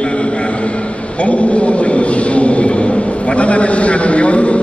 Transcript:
本部道場指導部の渡辺師範による。